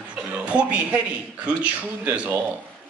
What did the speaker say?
포비, 해리. 그 추운 데서.